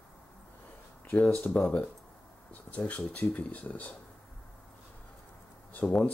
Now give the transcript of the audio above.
Just above it. So it's actually two pieces. So one